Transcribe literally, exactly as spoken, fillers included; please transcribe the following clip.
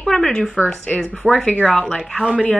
What I'm gonna do first is, before I figure out like how many